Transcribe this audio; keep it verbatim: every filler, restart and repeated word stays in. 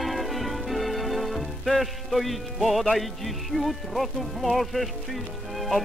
Chcesz, to idź, bodaj dziś, jutro znów możesz przyjść.